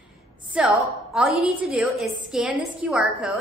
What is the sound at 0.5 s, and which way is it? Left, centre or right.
A woman's voice, centre.